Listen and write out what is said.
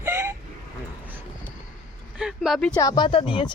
বাপি চা পাতা দিয়েছে।